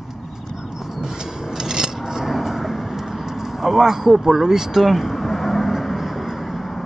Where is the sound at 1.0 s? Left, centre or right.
Right.